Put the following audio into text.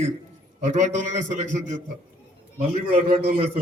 అటువంటి వాళ్ళనే సెలెక్షన్ చేస్తా, మళ్ళీ కూడా అటువంటి వాళ్ళనే.